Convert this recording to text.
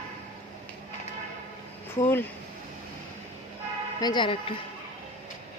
ফুল, এই যে আর একটা।